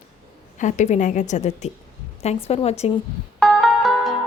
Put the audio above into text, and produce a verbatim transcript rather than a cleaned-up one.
Happy Vinayagar Chaturthi. Thanks for watching.